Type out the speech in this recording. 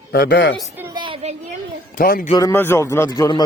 Ebe. Üstünde ebeleyemiyorsun. Tam görünmez oldun, hadi görünmez.